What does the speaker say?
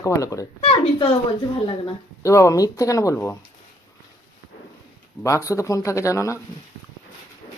ভালো করে। হ্যাঁ, মিথ্যা কথা বলছে, ভালো লাগে না। এ বাবা, মিথ্যে কেন বলবো? বাক্সতে ফোন থাকে জানো না?